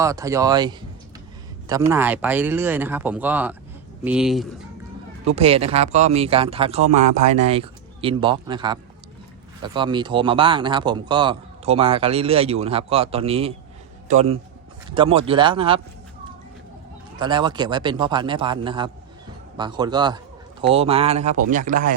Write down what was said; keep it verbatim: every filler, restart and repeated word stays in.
ทยอย จำหน่ายไปเรื่อยๆนะครับ ผมก็ มี ลูกเพจนะครับ ก็มีการทักเข้ามาภายใน inbox นะครับ แล้วก็มีโทรมาบ้างนะครับ ผมก็โทรมากันเรื่อยๆอยู่นะครับ ก็ตอนนี้ จน จะหมดอยู่แล้วนะครับ ตอนแรกว่าเก็บไว้เป็นพ่อพันธุ์แม่พันธุ์นะครับ บางคนก็โทรมานะครับ ผมอยากได้